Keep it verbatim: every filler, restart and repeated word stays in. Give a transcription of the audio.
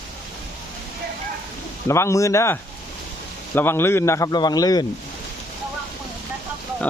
ระวังมือนะ ระวังลื่นนะครับ ระวังลื่น ระวังมือนะครับ